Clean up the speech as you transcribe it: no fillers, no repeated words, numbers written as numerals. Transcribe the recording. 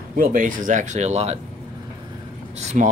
Wheelbase is actually a lot smaller.